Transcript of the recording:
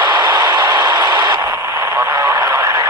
Hotel.